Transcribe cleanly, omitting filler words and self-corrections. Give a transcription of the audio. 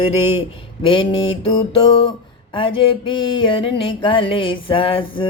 રે. બેની તું તો આજે પિયર ને કાલે સાસરે.